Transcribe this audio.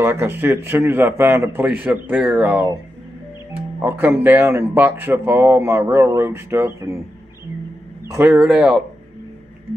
Like I said, as soon as I find a place up there, I'll come down and box up all my railroad stuff and clear it out.